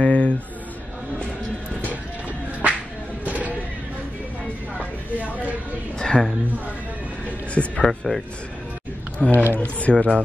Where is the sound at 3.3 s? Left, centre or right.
Right.